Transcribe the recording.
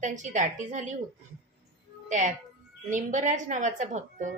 भक्तांची दाटी झाली होती. त्यात निंबराज नावाचा भक्त.